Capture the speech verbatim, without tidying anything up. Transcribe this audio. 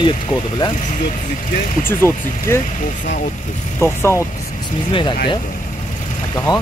Yetti kodi bilan uch yuz o'ttiz ikki uch yuz o'ttiz ikki to'qson o'ttiz. To'qson o'ttiz. Ismingiz nima edi, aka? Akaxon.